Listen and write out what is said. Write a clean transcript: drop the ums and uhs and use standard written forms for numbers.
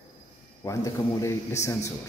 وعندك مولاي l'ascenseur.